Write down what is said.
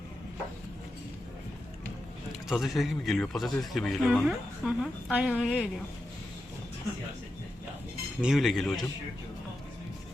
Tadı şey gibi geliyor, patates gibi geliyor bana. Hı. Aynen öyle geliyor. Niye öyle geliyor hocam?